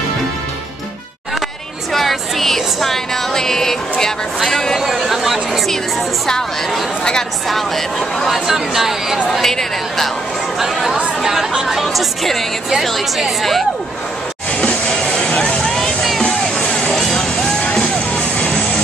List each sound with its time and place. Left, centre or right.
1.9 s music: centre
4.5 s a woman's voice: centre
4.8 s music: centre
6.2 s a woman's voice: centre
7.4 s music: centre
9.3 s music: centre
14.5 s a sound: left
15.0 s vehicle: centre
15.6 s music: centre
16.6 s a sound: left
16.9 s music: centre